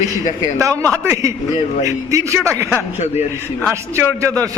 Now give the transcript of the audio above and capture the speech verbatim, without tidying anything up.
বেশি দেখেন। তাও মাদি। যে ভাই। তিনশো টাকা। তিনশো দিয়ে দিছি ভাই। আশ্চর্য দর্শক।